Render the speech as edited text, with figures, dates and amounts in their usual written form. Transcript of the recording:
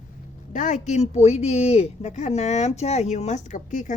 ได้กินปุ๋ยดีนะคะ น้ำแช่ฮิวมัสกับขี้ค้าง